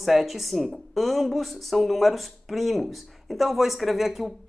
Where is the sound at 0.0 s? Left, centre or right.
Centre.